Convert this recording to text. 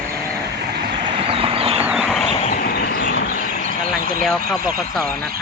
กำลังจะเลี้ยวเข้าบขสนะคะ